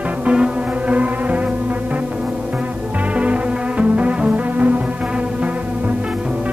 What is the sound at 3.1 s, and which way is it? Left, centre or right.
Music, right.